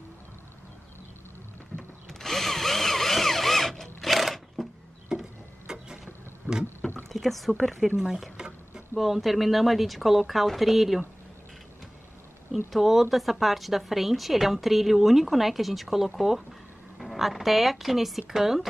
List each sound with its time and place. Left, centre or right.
1.7 s a sound: centre
2.0 s drill: centre
5.1 s a sound: centre
5.7 s vehicle: centre
7.1 s speech: centre
7.9 s speech: centre
8.4 s a sound: right
8.9 s speech: centre
12.5 s speech: centre